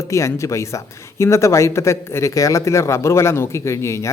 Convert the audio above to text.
25 പൈസ. ഇന്നത്തെ വൈകിട്ടത്തെ കേരളത്തിലെ റബ്ബർ വില നോക്കിക്കഴിഞ്ഞ് കഴിഞ്ഞാൽ.